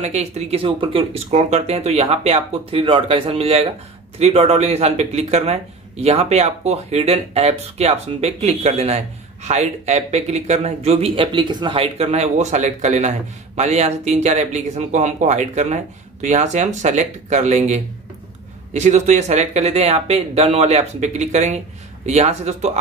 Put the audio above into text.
कि इस तरीके से ऊपर की ओर स्क्रॉल करते हैं तो यहाँ पे आपको 3 डॉट का निशान मिल जाएगा। 3 डॉट वाले निशान पे क्लिक करना है। यहाँ पे आपको हिडन ऐप्स के ऑप्शन पे क्लिक कर देना है। हाइड ऐप पे क्लिक करना है। जो भी एप्लीकेशन हाइड करना है वो सेलेक्ट कर लेना है। मान लीजिए यहाँ से 3-4 एप्लीकेशन को हमको हाइड करना है तो यहाँ से हम सेलेक्ट कर लेंगे। इसी दोस्तों ये सेलेक्ट कर लेते हैं। यहाँ पे डन वाले ऑप्शन पे क्लिक करेंगे। यहाँ से दोस्तों।